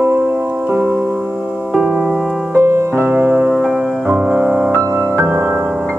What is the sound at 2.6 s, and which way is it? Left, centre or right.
Music, right.